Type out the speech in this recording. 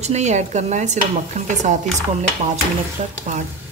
कुछ नहीं ऐड करना है, सिर्फ मक्खन के साथ ही इसको हमने 5 मिनट तक 5।